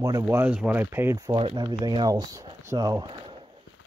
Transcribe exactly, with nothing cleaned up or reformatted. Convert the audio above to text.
What it was, what I paid for it, and everything else. So.